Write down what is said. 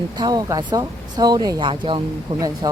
타워 가서 서울의 야경 보면서.